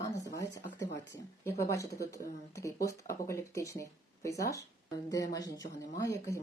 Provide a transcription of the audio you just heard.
Називається "Активація". Як ви бачите, тут такий постапокаліптичний пейзаж, де майже нічого немає, крім